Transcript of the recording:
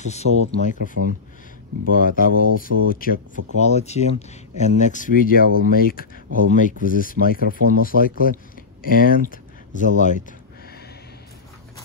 Solid microphone, but I will also check for quality, and next video I will make with this microphone most likely, and the light.